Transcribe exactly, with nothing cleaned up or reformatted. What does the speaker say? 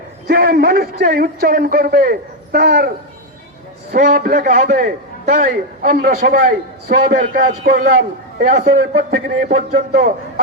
যে মানুষটি উচ্চারণ করবে তার সওয়াব লেখা হবে। তাই আমরা সবাই সওয়াবের কাজ করলাম এই আসরের পর থেকে নিয়ে এ পর্যন্ত।